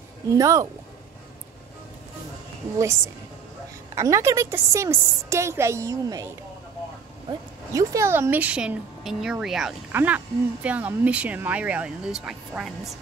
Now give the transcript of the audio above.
No. Listen. I'm not going to make the same mistake that you made. What? You failed a mission in your reality. I'm not failing a mission in my reality and lose my friends.